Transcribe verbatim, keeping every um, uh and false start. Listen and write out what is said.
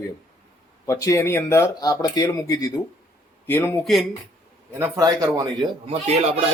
પછી એની અંદર આપણે તેલ મૂકી દીધું. તેલ મૂકીને એને ફ્રાય કરવાની છે. હમણાં તેલ આપણે.